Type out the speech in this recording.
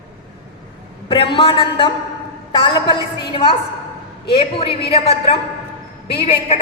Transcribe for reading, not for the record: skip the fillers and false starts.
Brahmanandam, Tallapalli Srinivas, Epuri Veerabhadram, B. Venkata.